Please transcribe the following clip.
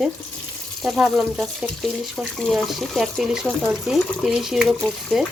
তা ভাবলাম যে আজকে একটা ইলিশ মাছ নিয়ে আসি। তো একটা ইলিশ মাছ আনছি, 30 ইউরো পড়ছে।